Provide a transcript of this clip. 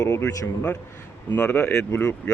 Olduğu için bunlar. Bunlar da AdBlue.